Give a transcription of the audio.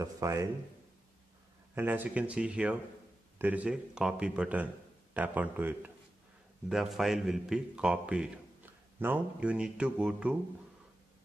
The file, and as you can see here, there is a copy button. Tap onto it. The file will be copied. Now you need to go to